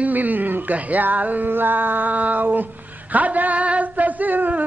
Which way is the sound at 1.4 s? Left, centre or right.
Right.